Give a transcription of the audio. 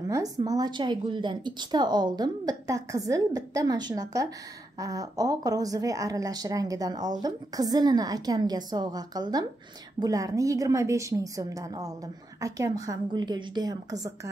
Malachay guldan ikkita oldim, bitta qizil, bitta mana shunaqa oq розовый aralash rangidan oldim. Qizilini akamga sovg'a qildim. Bularni 25 000 so'mdan oldim. Akam ham gulga juda ham qiziqadi.